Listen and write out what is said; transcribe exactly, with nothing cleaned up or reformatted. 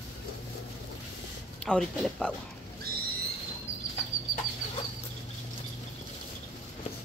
Ahorita le pago.